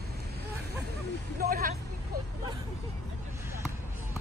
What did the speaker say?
No, it has to be close.